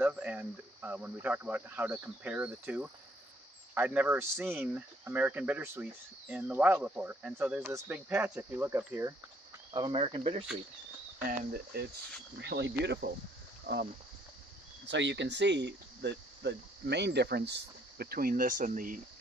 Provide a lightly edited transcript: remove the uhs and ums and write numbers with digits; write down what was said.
And when we talk about how to compare the two, I'd never seen American bittersweet in the wild before. And so there's this big patch, if you look up here, of American bittersweet. And it's really beautiful. So you can see the main difference between this and the